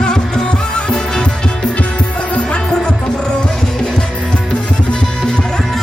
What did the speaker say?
อกน้อง รักพันคุณก็คงรู้ดี รัก